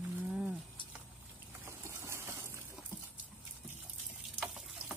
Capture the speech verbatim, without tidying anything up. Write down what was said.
ม